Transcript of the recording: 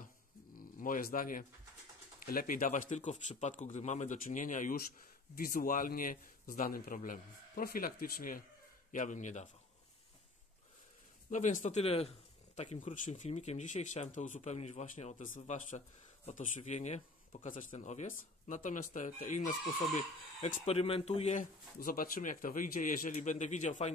Moje zdanie, lepiej dawać tylko w przypadku, gdy mamy do czynienia już wizualnie z danym problemem. Profilaktycznie ja bym nie dawał. No więc to tyle takim krótszym filmikiem dzisiaj. Chciałem to uzupełnić właśnie o te, zwłaszcza o to żywienie, pokazać ten owies. Natomiast te inne sposoby eksperymentuję. Zobaczymy, jak to wyjdzie. Jeżeli będę widział fajne